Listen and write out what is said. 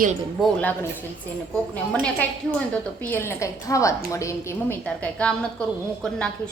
પિયલબેન બહુ લાગણીશીલ છે અને કોકને મને કાંઈક થયું હોય ને તો પિયલને કાંઈક થવા જ મળે. એમ કે મમ્મી, તારે કાંઈ કામ નથી કરવું, હું કરી નાખીશ.